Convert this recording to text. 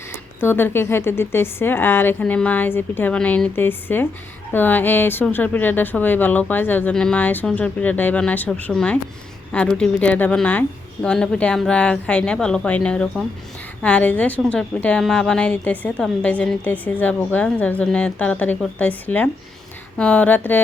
তো ওদেরকে খাইতে দিতে এসছে। আর এখানে মা এই যে পিঠা বানিয়ে নিতে এসছে। তো এই সংসার পিঠাটা সবাই ভালো পায়, যার জন্য মা এই সংসার পিঠাটাই বানায় সবসময়, আর রুটি পিঠাটা বানায়। অন্য পিঠা আমরা খাই না, ভালো পাই না ওইরকম। আর এই যে সংসার পিঠা মা বানাই দিতেছে, তো আমি বেজে নিতেছি, যাবো গা, যার জন্য তাড়াতাড়ি করতেছিলাম রাত্রে।